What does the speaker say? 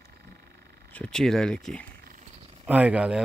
Deixa eu tirar ele aqui. Aí, galera.